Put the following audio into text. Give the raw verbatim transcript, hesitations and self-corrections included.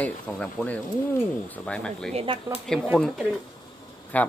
สองสามคนเลยโอ้สบายมากเลย นักเนาะ เข้มข้น ครับ